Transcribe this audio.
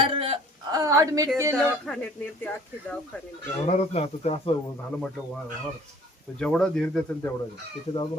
Admit केलं. दवाखान्यात नेलते, अख्खी दवाखान्यात. होणारच ना आता ते असं झालं म्हटलं होणार. तर जेवढा धीर देतील तेवढा द्या. त्याच्यात अजून.